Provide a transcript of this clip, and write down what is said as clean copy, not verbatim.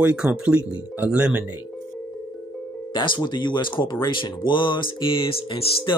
Completely, eliminate. That's what the U.S. corporation was, is, and still.